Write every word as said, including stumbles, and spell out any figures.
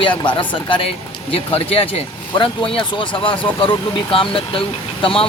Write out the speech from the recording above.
ભારત સરકારે જે ખર્ચ્યા છે, પરંતુ અહીંયા સો સવા સો કરોડનું બી કામ નથી થયું. તમામ.